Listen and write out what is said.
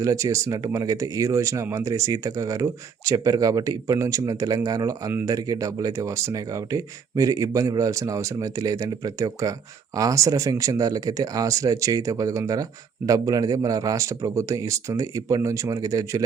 విడుదల చేస్తున్నట్టు మనకైతే ఈ రోజున మంత్రి సీతక్క గారు చెప్పారు. కాబట్టి ఇప్పటి నుంచి మన తెలంగాణలో అందరికీ డబ్బులు అయితే వస్తున్నాయి కాబట్టి మీరు ఇబ్బంది పడాల్సిన అవసరం అయితే లేదండి. ప్రతి ఒక్క ఆసరా పెన్షన్దారులకైతే ఆసరా చేయూత పథకం ద్వారా డబ్బులు అనేది మన రాష్ట్ర ప్రభుత్వం ఇస్తుంది. ఇప్పటి నుంచి మనకైతే జూలై